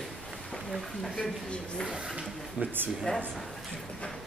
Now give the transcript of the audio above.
מצוין.